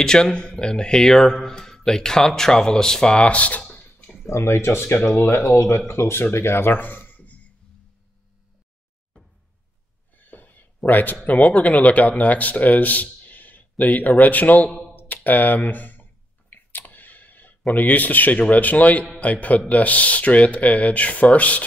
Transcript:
Region in here, they can't travel as fast and they just get a little bit closer together. Right, and what we're going to look at next is the original. When I used the sheet originally, I put this straight edge first.